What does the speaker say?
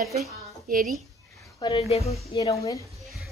पे ये रही, और देखो ये रहा उमेर।